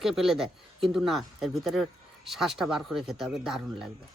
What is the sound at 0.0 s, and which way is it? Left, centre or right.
Speech, centre.